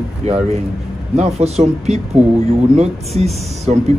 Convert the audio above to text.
you arrange. Now for some people, you will notice some people.